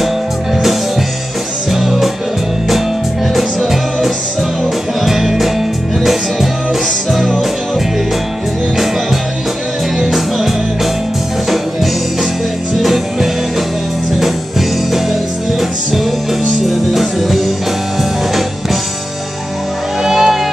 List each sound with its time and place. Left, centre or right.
1.7 s music: centre
3.3 s music: centre
9.9 s music: centre
12.7 s music: centre
16.6 s music: centre
20.0 s music: centre